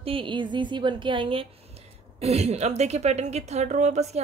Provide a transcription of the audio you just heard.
ही easy सी बन के आई हैं। अब देखिए पैटर्न की थर्ड रो है, बस।